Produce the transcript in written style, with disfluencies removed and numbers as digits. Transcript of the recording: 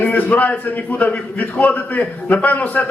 Не збирається нікуди відходити. Напевно, все.